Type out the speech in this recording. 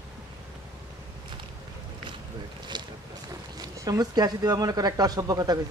একটা মুচকি হাসি দিবা, মনে করে একটা অসভ্য কথা কইছে।